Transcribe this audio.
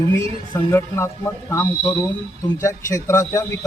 तुम्ही संघटनात्मक काम करून तुमच्या क्षेत्राच्या विकास.